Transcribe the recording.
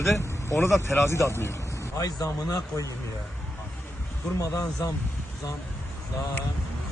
Onu da terazi dağıtmıyor. Ay zamına koyayım ya. Durmadan zam, zam, zam.